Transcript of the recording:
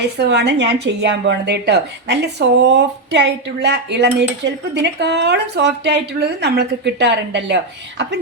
പായസമാണ് ഞാൻ ചെയ്യാൻ പോണത് കേട്ടോ. നല്ല സോഫ്റ്റായിട്ടുള്ള ഇളനീര്, ചിലപ്പോൾ ഇതിനേക്കാളും സോഫ്റ്റായിട്ടുള്ളത് നമ്മൾക്ക് കിട്ടാറുണ്ടല്ലോ. അപ്പം